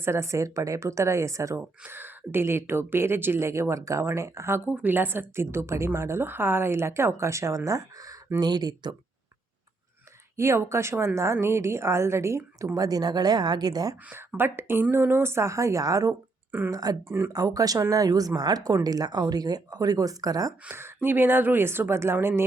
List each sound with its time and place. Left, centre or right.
0.0 s speech: right
1.9 s a woman's voice: right
4.6 s a woman's voice: right
8.4 s speech: right
10.3 s a woman's voice: right
12.7 s speech: right
14.3 s a woman's voice: right
16.0 s a sound: right
16.7 s speech: right
17.0 s a woman's voice: right
17.3 s speech: right
20.7 s a woman's voice: right